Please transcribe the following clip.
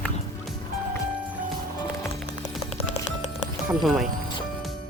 ทำทำไม